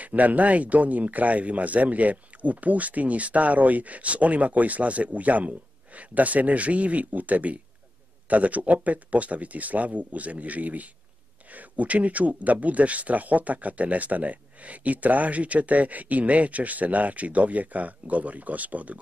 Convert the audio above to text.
Na najdonjim krajevima zemlje, u pustinji staroj, s onima koji slaze u jamu, da se ne živi u tebi. Tada ću opet postaviti slavu u zemlji živih. Učinit ću da budeš strahota kad te nestane, i tražit će te i nećeš se naći dovijeka, govori Gospod.